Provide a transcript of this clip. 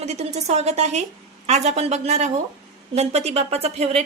मध्ये तुमचं स्वागत आहे. आज आपण बघणार आहोत गणपती बाप्पाचा फेवरेट.